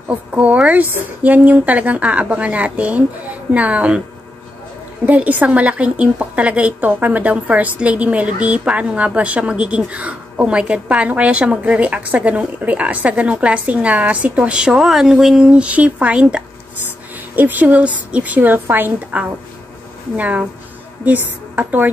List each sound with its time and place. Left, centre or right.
0.1 s a woman's voice: centre
5.0 s a woman's voice: centre